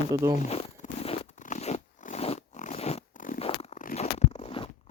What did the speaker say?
Додому.